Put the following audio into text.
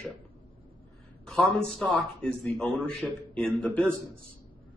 Common stock is the ownership in the business.